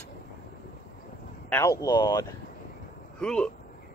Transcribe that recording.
Outlawed hula.